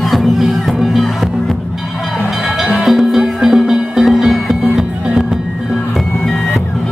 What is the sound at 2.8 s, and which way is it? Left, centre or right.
Music, centre.